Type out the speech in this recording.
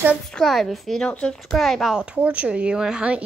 Subscribe. If you don't subscribe, I'll torture you and hunt